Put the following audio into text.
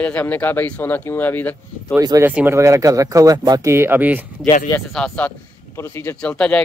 वजह से हमने कहा भाई सोना क्यों है अभी इधर, तो इस वजह से सीमेंट वगैरह कर रखा हुआ है। बाकी अभी जैसे जैसे साथ साथ प्रोसीजर चलता जाएगा।